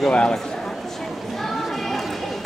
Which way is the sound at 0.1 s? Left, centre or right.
Centre.